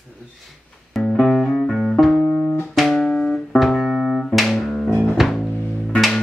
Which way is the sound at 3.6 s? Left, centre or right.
Centre.